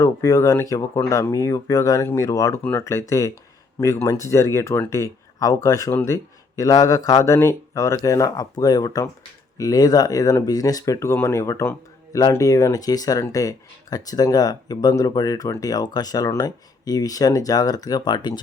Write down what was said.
ఉపయోగానికి ఇవ్వకుండా మీ ఉపయోగానికి మీరు వాడుకున్నట్లయితే మీకు మంచి జరిగేటువంటి అవకాశం ఉంది. ఇలాగ కాదని ఎవరికైనా అప్పుగా ఇవ్వటం లేదా ఏదైనా బిజినెస్ పెట్టుకోమని ఇవ్వటం ఇలాంటివి ఏమైనా చేశారంటే ఖచ్చితంగా ఇబ్బందులు పడేటువంటి అవకాశాలు ఉన్నాయి. ఈ విషయాన్ని జాగ్రత్తగా పాటించండి.